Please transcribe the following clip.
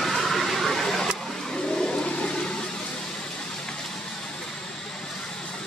(no speech)